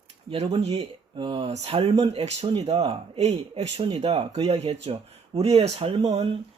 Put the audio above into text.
여러분, 이 삶은 액션이다. A 액션이다. 그 이야기 했죠. 우리의 삶은